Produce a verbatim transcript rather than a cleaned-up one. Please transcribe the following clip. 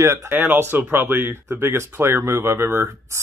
And also probably the biggest player move I've ever